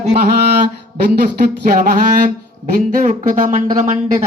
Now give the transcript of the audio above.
నమః. బిందుస్తుత్య నమః. బిందుకృత మండల మండిత.